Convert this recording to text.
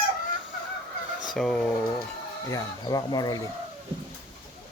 So, ayan, hawak mo, Rolly.